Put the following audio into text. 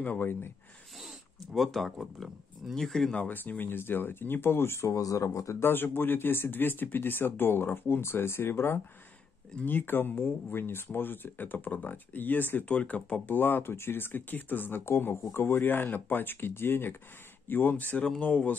Войны. Вот так вот, блин. Ни хрена вы с ними не сделаете. Не получится у вас заработать. Даже будет, если 250 долларов унция серебра, никому вы не сможете это продать. Если только по блату, через каких-то знакомых, у кого реально пачки денег, и он все равно у вас.